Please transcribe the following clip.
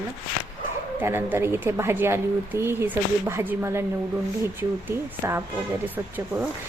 त्यानंतर इथे भाजी आली होती. ही सगळी भाजी मला निवडून घ्यायची होती, साफ वगैरे स्वच्छ करून.